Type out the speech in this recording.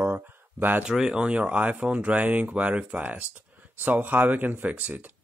Battery on your iPhone draining very fast. So how we can fix it?